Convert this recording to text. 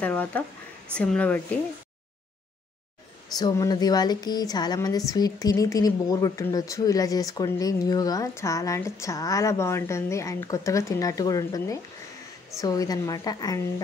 తర్వాత సిమ్లో పెట్టి. సో మన దివాళీకి చాలామంది స్వీట్ తిని తిని బోర్ కొట్టుండొచ్చు, ఇలా చేసుకోండి న్యూగా, చాలా అంటే చాలా బాగుంటుంది అండ్ కొత్తగా తిన్నట్టు కూడా ఉంటుంది. సో ఇదనమాట. అండ్.